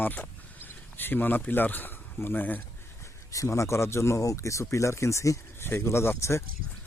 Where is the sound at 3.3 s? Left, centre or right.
Left.